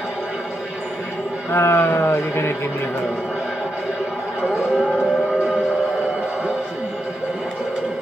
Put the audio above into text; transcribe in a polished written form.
Oh, you're gonna give me hope.